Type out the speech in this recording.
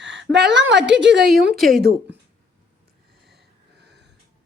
വെള്ളം വറ്റിക്കുകയും ചെയ്തു.